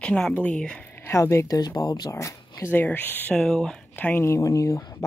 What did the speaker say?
Cannot believe how big those bulbs are, because they are so tiny when you